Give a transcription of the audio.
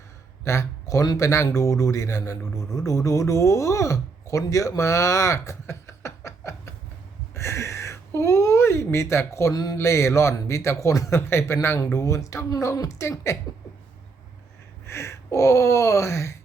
นะคนไปนั่งดูดูดินะดูดูดูดูดูดู คนเยอะมาก โอ้ยมีแต่คนเล่ร่อน มีแต่คนอะไรไปนั่งดูจ้องน้องเจ๊งแง โอ้ย